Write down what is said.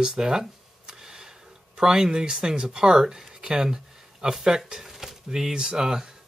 Is that prying these things apart can affect these